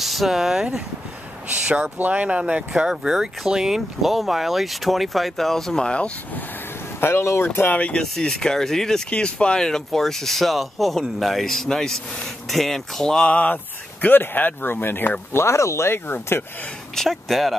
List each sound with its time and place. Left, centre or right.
0.0 s speech: centre
1.5 s speech: right
2.7 s speech: centre; by 6.1 s left
7.0 s speech: left
7.9 s speech: centre
9.1 s speech: centre
13.3 s speech: left
14.0 s speech: left
15.4 s speech: left
16.9 s speech: centre